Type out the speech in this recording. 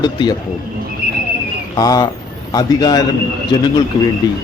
പ്പെടുത്തിയപ്പോൾ ആ അധികാരം ജനങ്ങൾക്ക് വേണ്ടി.